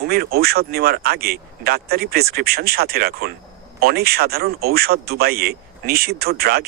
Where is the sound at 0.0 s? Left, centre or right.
Right.